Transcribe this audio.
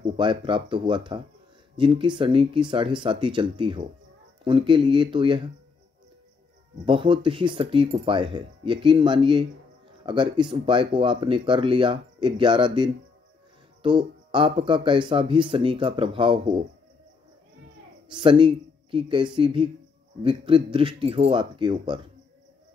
उपाय प्राप्त हुआ था। जिनकी शनि की साढ़े साती चलती हो उनके लिए तो यह बहुत ही सटीक उपाय है। यकीन मानिए, अगर इस उपाय को आपने कर लिया 11 दिन, तो आपका कैसा भी शनि का प्रभाव हो, शनि की कैसी भी विकृत दृष्टि हो आपके ऊपर,